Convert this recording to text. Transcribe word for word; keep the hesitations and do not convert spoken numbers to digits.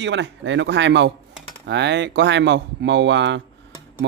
Các bạn này, đây nó có hai màu. Đấy, có hai màu, màu uh, màu.